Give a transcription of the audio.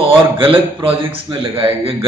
और गलत प्रोजेक्ट्स में लगाएंगे।